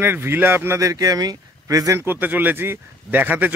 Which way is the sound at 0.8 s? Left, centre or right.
Right.